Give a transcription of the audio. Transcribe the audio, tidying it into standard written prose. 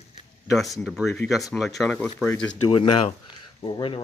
dust and debris. If you got some electronic spray, just do it now. We're running.